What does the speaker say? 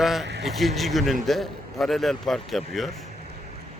İkinci gününde paralel park yapıyor.